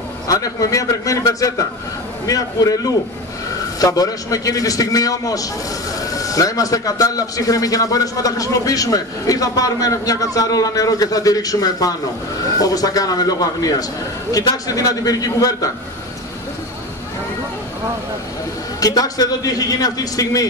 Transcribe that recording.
Αν έχουμε μία βρεγμένη πετσέτα, μία κουρελού, θα μπορέσουμε εκείνη τη στιγμή όμως να είμαστε κατάλληλα ψύχρεμοι και να μπορέσουμε να τα χρησιμοποιήσουμε, ή θα πάρουμε μια κατσαρόλα νερό και θα τη ρίξουμε επάνω, όπως θα κάναμε λόγω αγνοίας; Κοιτάξτε την αντιπυρική κουβέρτα. Κοιτάξτε εδώ τι έχει γίνει αυτή τη στιγμή.